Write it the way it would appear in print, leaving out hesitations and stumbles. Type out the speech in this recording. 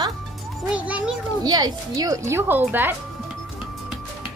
Wait, let me hold. Yes, you hold that.